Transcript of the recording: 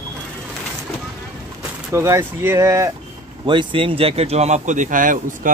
तो गाइस ये है वही सेम जैकेट जो हम आपको दिखाया है, उसका।